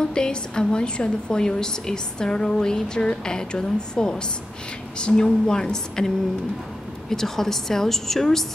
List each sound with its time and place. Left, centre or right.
0.0 s a woman's voice: centre